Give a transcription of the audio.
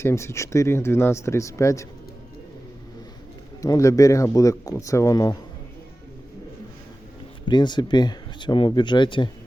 74, 12, 35. Ну, для берега буде це воно. В принципі, в цьому бюджеті.